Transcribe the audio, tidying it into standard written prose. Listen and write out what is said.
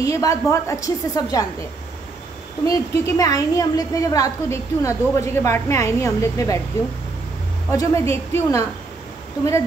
ये बात बहुत अच्छे से सब जानते हैं। तो मैं, क्योंकि मैं आईनी अमलेत में जब रात को देखती हूँ ना, 2 बजे के बाद मैं आईनी अमलेत में बैठती हूँ और जब मैं देखती हूँ ना तो मेरा